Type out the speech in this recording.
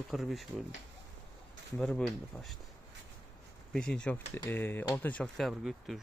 45 bo'ldi. 1 bo'ldi почти. 5 6 oktyabrga o'tdi.